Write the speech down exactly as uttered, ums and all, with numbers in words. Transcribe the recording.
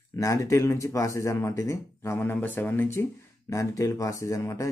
Non detail నుంచి passage అనమాట ఇది. Roman number seven నుంచి non detail passage అనమాట.